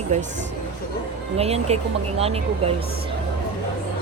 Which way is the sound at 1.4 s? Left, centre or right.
Centre.